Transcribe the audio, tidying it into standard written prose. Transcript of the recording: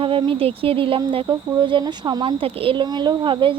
আমি দেখিয়ে দিলাম, দেখো পুরো যেন সমান থাকে, এলোমেলোভাবে।